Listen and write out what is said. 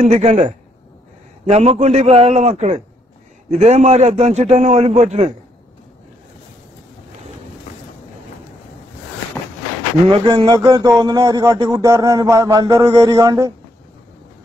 ചിന്തിക്കണ്ടേ? ഞമ്മക്കുണ്ട് ഈ പ്രായമുള്ള മക്കള്, ഇതേമാതിരി അധ്വാനിച്ചിട്ടാണ് ഓലും പോറ്റണത്. നിങ്ങൾക്ക് തോന്നുന്ന ഒരു കാട്ടിക്കൂട്ടുകാരനാണ് മലന്തറ് കയറിക്കാണ്ട്.